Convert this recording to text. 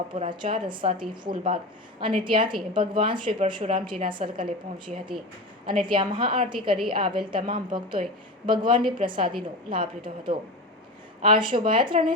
પુરા ચાર રસ્તાથી ફૂલબાગ અને ત્યાંથી ભગવાન શ્રી પરશુરામજીના સર્કલે પહોંચી હતી અને ત્યાં મહાઆરતી કરી આવેલ તમામ ભક્તોએ ભગવાનની પ્રસાદીનો લાભ લીધો હતો. આ શોભાયાત્રાને.